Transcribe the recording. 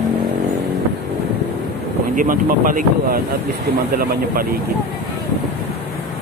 Kung hindi man ito mapaliguan, at least gumanda naman yung paligid.